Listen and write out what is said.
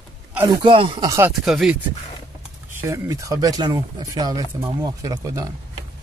עלוקה אחת קווית שמתחבאת לנו איפה בעצם המוח של הקודן.